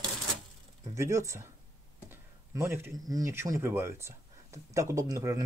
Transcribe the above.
Введется, но ни к чему не прибавится. Так удобно, например, на